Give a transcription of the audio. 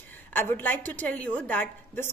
I would like to tell you that this